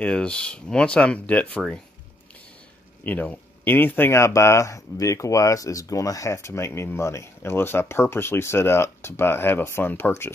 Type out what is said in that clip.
Is once I'm debt free, you know, anything I buy vehicle wise is going to have to make me money unless I purposely set out to have a fun purchase.